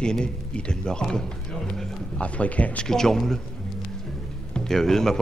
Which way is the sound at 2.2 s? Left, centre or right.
Left.